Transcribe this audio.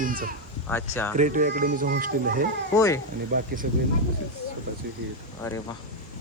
अच्छा. Creative अकॅडमीचं hostel आहे. होय. आणि बाकी सगळे स्वतःचे हे आहेत. अरे वा.